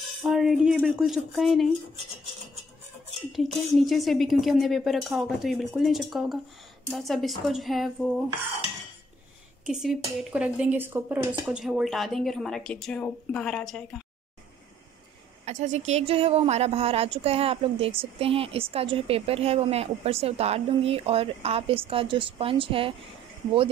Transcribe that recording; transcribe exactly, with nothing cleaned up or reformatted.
Already ये बिल्कुल चिपका ही नहीं, ठीक है। नीचे से भी क्योंकि हमने पेपर रखा होगा तो ये बिल्कुल नहीं चिपका होगा। बस अब इसको जो है वो किसी भी प्लेट को रख देंगे इसके ऊपर और उसको जो है वो उल्टा देंगे और हमारा केक जो है वो बाहर आ जाएगा। अच्छा जी, केक जो है वो हमारा बाहर आ चुका है, आप लोग देख सकते हैं। इसका जो है पेपर है वो मैं ऊपर से उतार दूंगी और आप इसका जो स्पंज है वो।